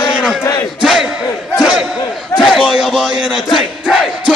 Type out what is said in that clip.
In a take, take, take, take all your boy in a take.